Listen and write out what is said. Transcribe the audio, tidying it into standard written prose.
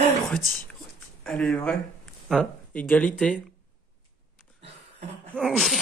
Redis, redis. Elle est vraie. Hein? Égalité.